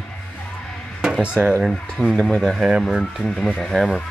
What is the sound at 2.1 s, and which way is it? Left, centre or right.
Speech, centre.